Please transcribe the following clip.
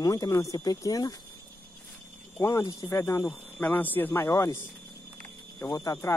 Muita melancia pequena. Quando estiver dando melancias maiores, eu vou estar trazendo.